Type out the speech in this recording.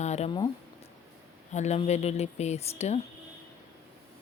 కారము, అల్లం వెల్లుల్లి పేస్ట్.